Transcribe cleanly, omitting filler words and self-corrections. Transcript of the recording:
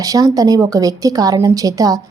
ప్రశాంత్ అనే ఒక వ్యక్తి కారణం చేత.